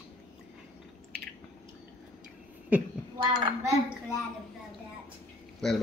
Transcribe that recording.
Wow, I'm very glad about that. Glad.